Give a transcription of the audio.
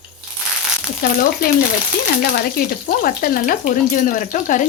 Stove low ஃப்ளேமில் வச்சு நல்லா வதக்கி விட்டுப்போம். வத்தல் நல்லா பொரிஞ்சு வந்து வரட்டும்.